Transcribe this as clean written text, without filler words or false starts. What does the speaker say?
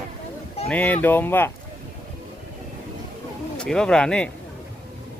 Nih domba. Kilo berani?